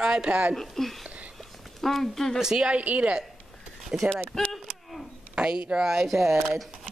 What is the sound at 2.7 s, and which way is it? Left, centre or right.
Speech, right.